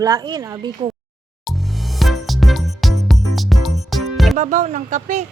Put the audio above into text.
Lain abi ko. Ibabaw ng kape.